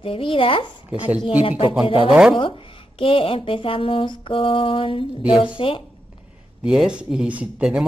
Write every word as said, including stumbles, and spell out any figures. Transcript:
De vidas, que es el típico contador. Abajo, que empezamos con diez. doce. diez, y si tenemos